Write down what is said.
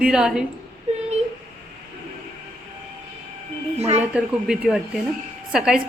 आहे. मला तर खूप भीती वाटते ना. सकाळीच.